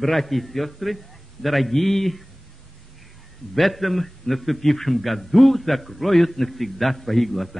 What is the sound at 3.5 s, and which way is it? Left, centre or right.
A man's voice, centre.